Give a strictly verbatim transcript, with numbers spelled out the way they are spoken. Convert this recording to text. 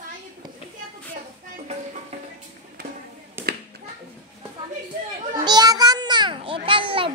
দিয়া যান না এটা।